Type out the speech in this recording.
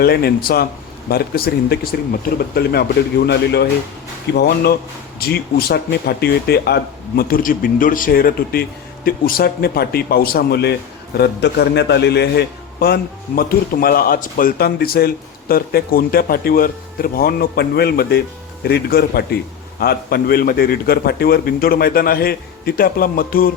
कल्याण यांचा भारत केसरी हिंद केसरी मथुरबद्दल मी अपडेट घेऊन आलेलो आहे की भावांनो, जी उसाटणे फाटी होते, आज मथुर जी बिंदोड शहरात होती, ते उसाटणे फाटी पावसामुळे रद्द करण्यात आलेले आहे. पण मथुर तुम्हाला आज पलतान दिसेल. तर त्या कोणत्या फाटीवर? तर भावांनो, पनवेलमध्ये रिटघर फाटी. आज पनवेलमध्ये रिटघर फाटीवर बिंदोड मैदान आहे, तिथे आपला मथुर.